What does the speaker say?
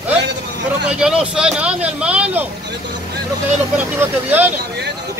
Pero que yo no sé nada, mi hermano. Pero que es el operativo que viene.